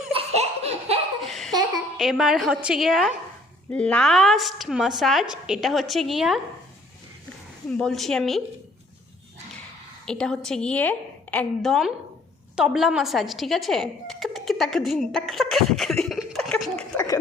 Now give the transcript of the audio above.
এবার হচ্ছে গিয়া লাস্ট মাসাজ। এটা হচ্ছে গিয়া, বলছি আমি, এটা হচ্ছে গিয়ে একদম তবলা মাসাজ, ঠিক আছে? তাক তাক তাক দিন তাক তাক তাক দিন তাক তাক তাক।